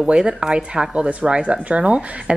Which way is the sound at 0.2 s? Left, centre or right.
Right.